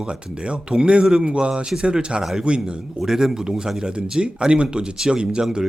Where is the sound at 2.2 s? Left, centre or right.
Centre.